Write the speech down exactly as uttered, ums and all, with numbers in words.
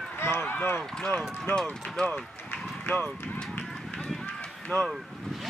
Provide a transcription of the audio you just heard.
No, no, no, no, no, no, no.